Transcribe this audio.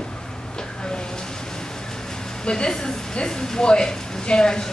I mean, but this is what the generation.